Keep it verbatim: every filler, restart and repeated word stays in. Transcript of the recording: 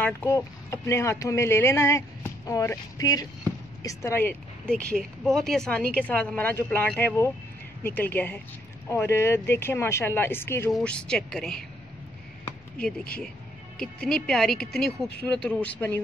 Plant को अपने हाथों में ले लेना है और फिर इस तरह ये देखिए बहुत ही आसानी के साथ हमारा जो प्लांट है वो निकल गया है। और देखिए माशाल्लाह इसकी रूट्स चेक करें, ये देखिए कितनी प्यारी कितनी खूबसूरत रूट्स बनी।